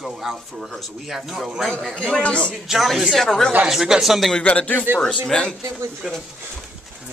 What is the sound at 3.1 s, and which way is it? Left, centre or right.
Speech, centre.